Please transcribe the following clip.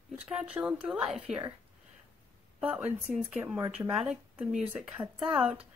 You're just kind of chilling through life here. But when scenes get more dramatic, the music cuts out.